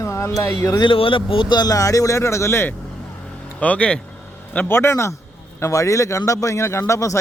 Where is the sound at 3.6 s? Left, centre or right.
Left.